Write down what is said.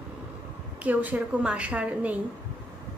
কেউ সেরকম আসার নেই।